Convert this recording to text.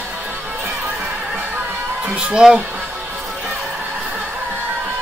Too slow.